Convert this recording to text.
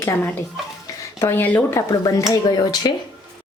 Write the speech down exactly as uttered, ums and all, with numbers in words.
એટલા માટે. તો અહીંયા લોટ આપણો બંધાઈ ગયો છે.